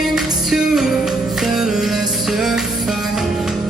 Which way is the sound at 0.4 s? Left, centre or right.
Centre.